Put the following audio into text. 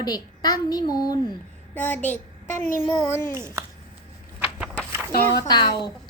เด็กตั้งนิมนต์ ดอเด็กตั้งนิมนต์ ตอเต่า